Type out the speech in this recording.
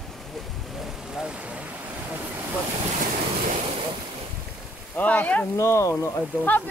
Ach, no, I don't.